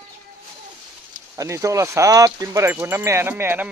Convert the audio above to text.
อันนี้โทรศัพท์กินบ่ได้พุ่น นำแม่ นำแม่ นำ